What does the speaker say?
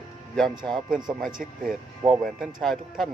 ยามเช้าเพื่อนสมาชิกเพจวอแหวนท่านชายทุกท่าน